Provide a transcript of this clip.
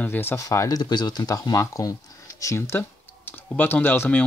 Ver essa falha, depois eu vou tentar arrumar com tinta. O batom dela também é